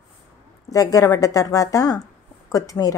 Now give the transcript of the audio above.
దగ్గర పడ్డ తర్వాత కొత్తిమీర.